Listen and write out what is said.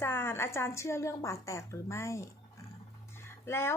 อาจารย์เชื่อเรื่องบาตรแตกหรือไม่ แล้ว